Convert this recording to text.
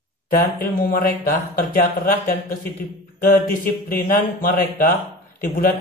Dan ilmu mereka, kerja keras dan kedisiplinan mereka di bulan.